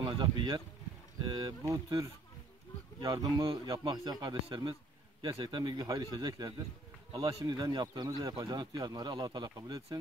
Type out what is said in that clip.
Alınacak bir yer. Bu tür yardımı yapmak isteyen kardeşlerimiz gerçekten büyük bir hayır işleyeceklerdir. Allah şimdiden yaptığınız ve yapacağınız tüm yardımları Allah-u Teala kabul etsin.